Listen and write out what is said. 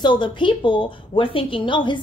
So the people were thinking, no, his